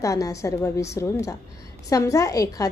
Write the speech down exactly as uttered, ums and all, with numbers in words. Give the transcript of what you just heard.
सर्व विसरून जा. समजा एखादा.